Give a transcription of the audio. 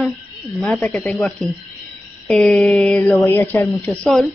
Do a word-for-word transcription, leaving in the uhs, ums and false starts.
Mata que tengo aquí. Eh, lo voy a echar mucho sol.